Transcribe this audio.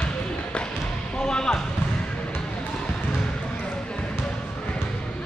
4-1-1.